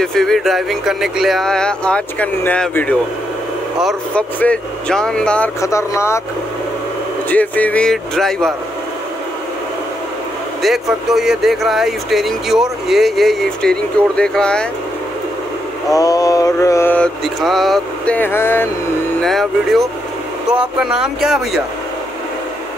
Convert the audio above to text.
JCB driving करने के लिए आया है आज का नया वीडियो और सबसे जानदार खतरनाक जेसीबी ड्राइवर देख सकते हो। ये देख रहा है स्टीयरिंग की ओर, ये स्टीयरिंग की ओर देख रहा है। और दिखाते हैं नया वीडियो। तो आपका नाम क्या है भैया?